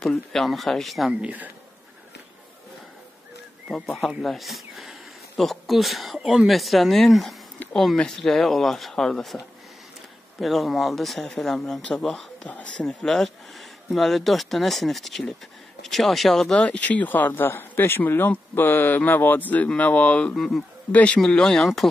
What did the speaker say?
Pul yəni xərclənməyib. Baxa bilərsiniz. 9-10 metrənin 10 metrəyə olar hardasa. Belə olmalıdır, səhv eləmirəmsə bax, siniflər. Deməli 4 dənə sinif tikilib. 2 aşağıda, 2 yuxarıda. 5 milyon 5 milyon yəni pul.